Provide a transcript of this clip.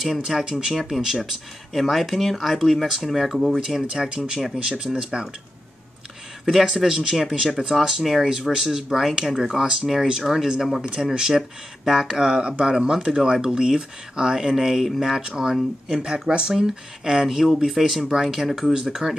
The Tag Team Championships? In my opinion, I believe Mexican America will retain the Tag Team Championships in this bout. For the X Division Championship, it's Austin Aries versus Brian Kendrick. Austin Aries earned his number one contendership back about a month ago, I believe, in a match on Impact Wrestling, and he will be facing Brian Kendrick, who is the current